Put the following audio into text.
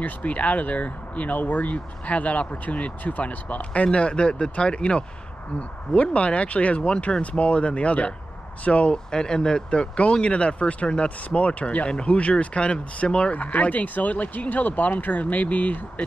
Your speed out of there, you know, where you have that opportunity to find a spot. And the tight, you know, Woodbine actually has one turn smaller than the other. Yeah. So, and the going into that first turn, that's a smaller turn. Yeah. And Hoosier is kind of similar. I think so. Like, you can tell the bottom turn maybe.